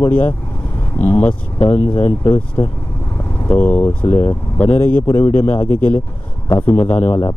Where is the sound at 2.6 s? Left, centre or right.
Left.